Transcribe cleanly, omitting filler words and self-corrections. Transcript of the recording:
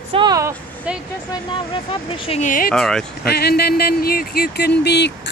So they just right now refurbishing it. All right. And then you can be.